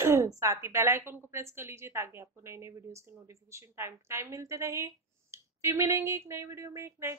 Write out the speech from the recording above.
साथ ही bell icon को press कर लीजिए ताकि आपको नए नए वीडियोस के notification time to time मिलते रहें। फिर मिलेंगे एक नई वीडियो में एक नए।